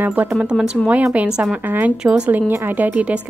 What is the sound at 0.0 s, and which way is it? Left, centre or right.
Speech, right.